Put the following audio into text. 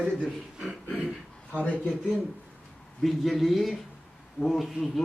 Hareketin bilgeliği uğursuzluğu.